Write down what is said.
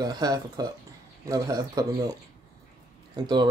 Got half a cup, another half a cup of milk, and throw it.